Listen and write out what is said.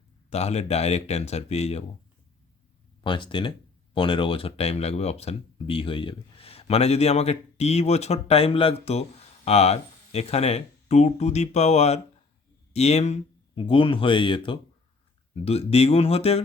তাহলে direct answer পেয়ে যাব। 5 3 15 বছর টাইম লাগবে, অপশান বি হয়ে যাবে। মানে যদি আমাকে টি বছর টাইম লাগতো আর এখানে 2 to the power m গুণ হয়ে যেত, দ্বিগুণ হতে।